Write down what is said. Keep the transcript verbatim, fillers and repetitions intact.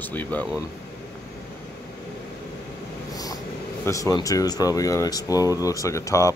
Just leave that one. This one too is probably gonna explode. It looks like a top.